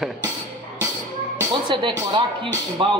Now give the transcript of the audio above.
Quando você decorar aqui o chimbal,